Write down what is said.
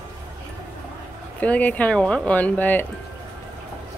I feel like I kind of want one, but